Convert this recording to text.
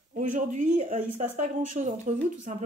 Aujourd'hui, il ne se passe pas grand-chose entre vous, tout simplement.